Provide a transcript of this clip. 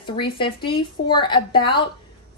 $3.50 for about